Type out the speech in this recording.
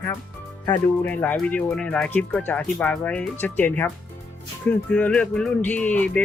ครับ ถ้าดูในหลายวิดีโอในหลายคลิปก็จะอธิบายไว้ชัดเจนครับ เครื่องเกลือเลือกเป็นรุ่นที่